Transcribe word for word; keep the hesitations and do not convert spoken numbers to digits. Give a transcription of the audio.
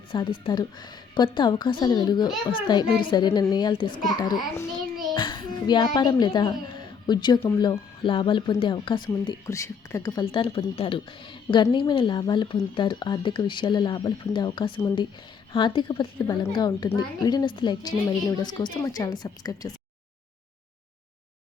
సాధిస్తారు. కొత్త అవకాశాలు వెలుగు వస్తాయి. మీరు సరైన నిర్ణయాలు తీసుకుంటారు. వ్యాపారం లేదా ఉద్యోగంలో లాభాలు పొందే అవకాశం ఉంది. కృషి తగ్గ ఫలితాలు పొందుతారు. గణనీయమైన లాభాలు పొందుతారు. ఆర్థిక విషయాల్లో లాభాలు పొందే అవకాశం ఉంది. ఆర్థిక పరిస్థితి బలంగా ఉంటుంది. వీడియో నచ్చితే లైక్ చేయండి. మరిన్ని వీడియోస్ కోసం మా ఛానల్ సబ్స్క్రైబ్ చేసుకోండి.